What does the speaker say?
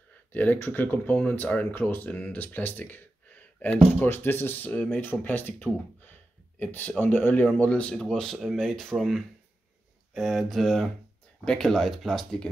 The electrical components are enclosed in this plastic. And of course this is made from plastic too. On the earlier models it was made from the Bakelite plastic.